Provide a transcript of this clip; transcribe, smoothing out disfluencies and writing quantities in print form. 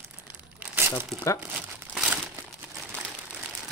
Kita buka.